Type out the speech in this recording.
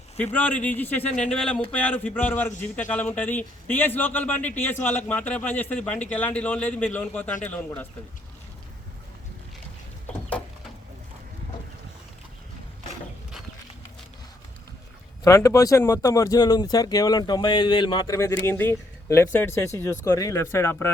ఫిబ్రవరి registration, 2036 ఫిబ్రవరి వరకు జీవితకాలం ఉంటుంది. టీఎస్ లోకల్ బండి, టీఎస్ వాళ్ళకి మాత్రమే పనిచేస్తుంది. బండికి ఎలాంటి లోన్ లేదు. మీరు లోన్ పోతా అంటే లోన్ కూడా వస్తుంది. ఫ్రంట్ పొజిషన్ మొత్తం ఒరిజినల్ ఉంది సార్. కేవలం 95,000 మాత్రమే తిరిగింది. లెఫ్ట్ సైడ్ చేసి చూసుకోర్రి. Left side upper.